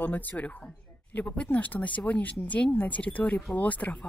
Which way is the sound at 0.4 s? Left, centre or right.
Left.